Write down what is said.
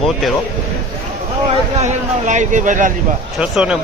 72 હો. 600 ને.